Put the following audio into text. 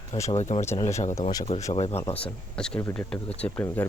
সবাইকে আমার চ্যানেলে স্বাগতম। আশা করি সবাই ভালো আছেন। আজকের ভিডিওর টপিক হচ্ছে প্রেমিকার।